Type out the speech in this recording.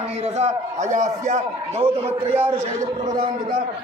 రస అయాస్య గౌతమత్రయారుషేయ ప్రవదాన్విత.